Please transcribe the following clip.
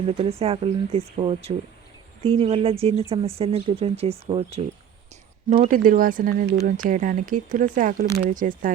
తులసి ఆకులను తీసుకోవచ్చు. దీనివల్ల జీర్ణ సమస్యల్ని దూరం చేసుకోవచ్చు. నోటి దుర్వాసనని దూరం చేయడానికి తులసి ఆకులు మేలు చేస్తాయి.